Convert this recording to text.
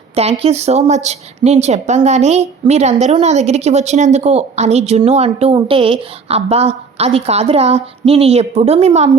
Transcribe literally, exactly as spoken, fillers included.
Thank you so much, నేను చెప్పంగానే మీరందరూ నా దగ్గరికి వచ్చినందుకు అని జున్ను అంటూ ఉంటే, అబ్బా అది కాదురా, నేను ఎప్పుడూ మీ మమ్మీ.